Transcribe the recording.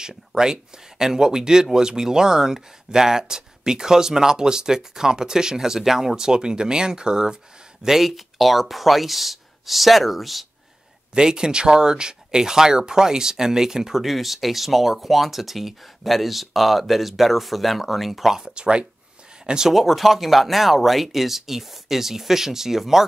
Right? And what we did was we learned that because monopolistic competition has a downward sloping demand curve, they are price setters. They can charge a higher price and they can produce a smaller quantity that is better for them earning profits, right? And so what we're talking about now, right, is efficiency of market.